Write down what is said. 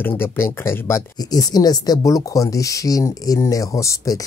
During the plane crash, but he is in a stable condition in a hospital.